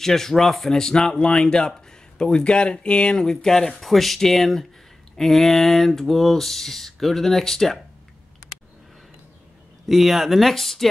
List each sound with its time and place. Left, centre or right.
0.0 s speech: centre
9.8 s speech: centre